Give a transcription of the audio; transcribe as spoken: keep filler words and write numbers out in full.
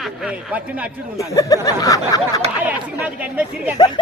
ஏய், பட்டுன்னு அடிச்சிடுவேன் நான். வாய் அசிங்கமா இருக்குது, அந்த மாதிரி சிரிக்காத.